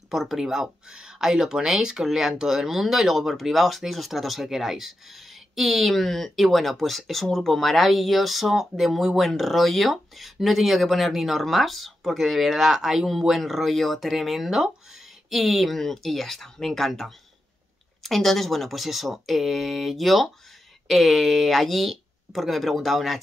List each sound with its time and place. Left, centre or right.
0.1 s speech: centre